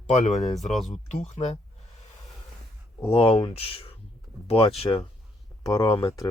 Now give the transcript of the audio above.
Запалювання і зразу тухне. Launch бачить параметри.